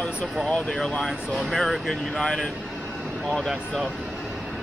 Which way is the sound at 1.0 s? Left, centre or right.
Centre.